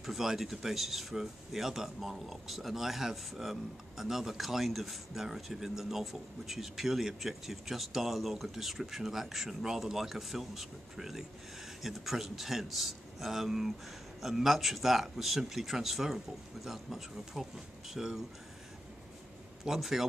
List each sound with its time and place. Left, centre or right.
0.0 s speech: centre
19.6 s speech: centre